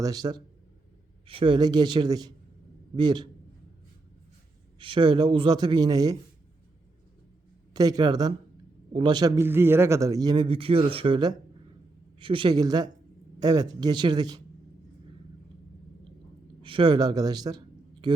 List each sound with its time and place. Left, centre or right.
0.0 s a man's voice: centre
4.8 s a man's voice: right
7.7 s a man's voice: centre
16.6 s a man's voice: right